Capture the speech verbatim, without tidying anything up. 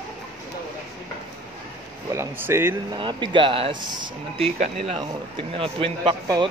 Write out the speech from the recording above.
Walang sale na bigas. Ang mantika nila, oh. Tingnan mo, twin pack pa, oh.